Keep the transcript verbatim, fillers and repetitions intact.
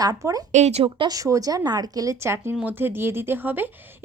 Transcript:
তারপরে এই ঝোঁকটা সোজা নারকেলের চাটনির মধ্যে দিয়ে দিতে হবে।